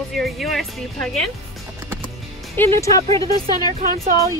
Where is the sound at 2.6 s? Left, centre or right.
Centre.